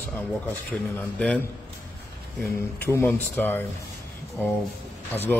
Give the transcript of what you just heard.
And workers training, and then in 2 months' time, or as God.